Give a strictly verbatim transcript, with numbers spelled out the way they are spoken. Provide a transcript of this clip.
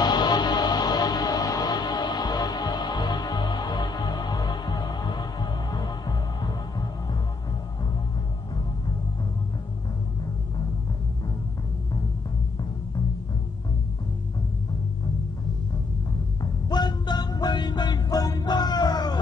When the meaningful world.